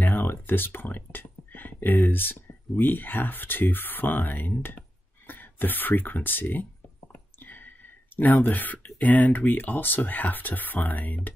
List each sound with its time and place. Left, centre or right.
0.0 s speech: left